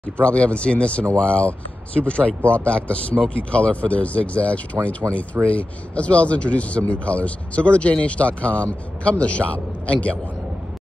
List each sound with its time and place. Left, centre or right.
0.2 s speech: left